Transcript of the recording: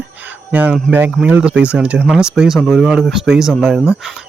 ഞാൻ ബാക്ക് മേലത്തെ സ്പേസ് കാണിച്ചത്. നല്ല സ്പേസ് ഉണ്ട്, ഒരുപാട് സ്പേസ് ഉണ്ടായിരുന്നു.